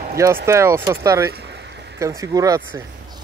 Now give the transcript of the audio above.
Я оставил со старой конфигурации.